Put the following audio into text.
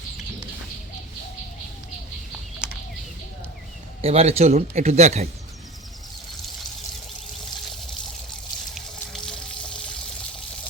এবারে চলুন একটু দেখাই।